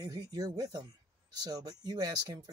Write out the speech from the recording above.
You're with him. So, but you ask him for